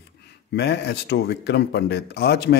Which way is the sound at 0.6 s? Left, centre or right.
Left.